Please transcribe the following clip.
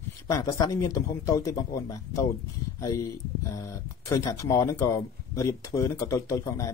បាទប្រាសាទនេះមានទំហំតូចទេបងប្អូនបាទតូចហើយឃើញថាថ្មហ្នឹងក៏រៀបធ្វើហ្នឹងក៏តូចតូចផងដែរ។